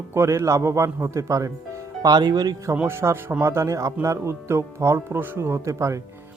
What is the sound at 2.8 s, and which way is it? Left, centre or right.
A man's voice, right.